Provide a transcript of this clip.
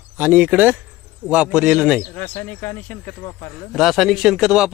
आणि इकडं वापरलेलं नाही. रासायनिक आणि शेणखत वापरलं. रासायनिक शेणखत.